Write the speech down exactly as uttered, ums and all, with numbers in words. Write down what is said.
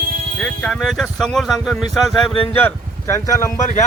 हे कॅमेऱ्याच्या समोर सांगतोय, मिसाळ साहेब रेंजर, त्यांचा नंबर घ्या.